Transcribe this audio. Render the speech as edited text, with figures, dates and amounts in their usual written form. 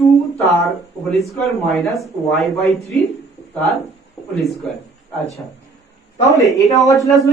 2 তার whole square minus y by 3 তার whole square. আচ্ছা, তাহলে এটা আবার চলে আসলো।